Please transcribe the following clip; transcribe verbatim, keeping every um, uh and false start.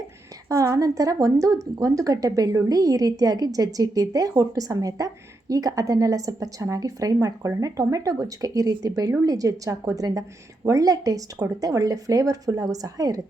ಆನಂತರ ಒಂದು ಒಂದು ಗಡ್ಡೆ ಬೆಳ್ಳುಳ್ಳಿ ಈ ರೀತಿಯಾಗಿ ಜಜ್ಜಿಟ್ಟಿದ್ದೆ ಹೊಟ್ಟು ಸಮೇತ. ಈಗ ಅದನ್ನೆಲ್ಲ ಸ್ವಲ್ಪ ಚೆನ್ನಾಗಿ ಫ್ರೈ ಮಾಡ್ಕೊಳ್ಳೋಣ. ಟೊಮೆಟೊ ಗೊಜ್ಜಿಗೆ ಈ ರೀತಿ ಬೆಳ್ಳುಳ್ಳಿ ಜಜ್ಜಿ ಹಾಕೋದ್ರಿಂದ ಒಳ್ಳೆ ಟೇಸ್ಟ್ ಕೊಡುತ್ತೆ, ಒಳ್ಳೆ ಫ್ಲೇವರ್ಫುಲ್ಲಾಗೂ ಸಹ ಇರುತ್ತೆ.